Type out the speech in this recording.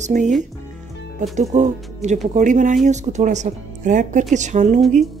उसमें ये पत्तों को जो पकौड़ी बनाई है उसको थोड़ा सा रैप करके छान लूँगी।